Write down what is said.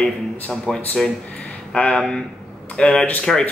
Even at some point soon. And I just carry